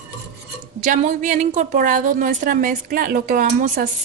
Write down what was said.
Ya muy bien incorporado nuestra mezcla, lo que vamos a